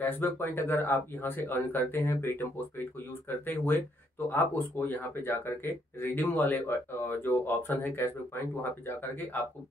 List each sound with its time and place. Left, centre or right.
0.0 s speech: left